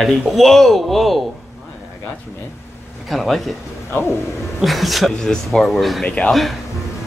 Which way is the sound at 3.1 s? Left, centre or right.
Centre.